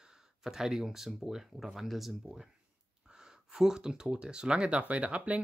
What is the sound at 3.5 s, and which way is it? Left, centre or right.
Speech, centre.